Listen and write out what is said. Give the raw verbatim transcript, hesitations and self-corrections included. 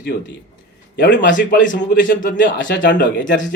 होती. यावेळी मासिक पाळी समुपदेशन तज्ज्ञ आशा चांडक, एच आर सीचे.